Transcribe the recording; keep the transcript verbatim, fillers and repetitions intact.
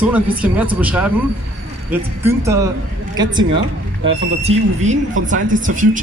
Ein bisschen mehr zu beschreiben, wird Günther Getzinger äh, von der T U Wien, von Scientists for Future.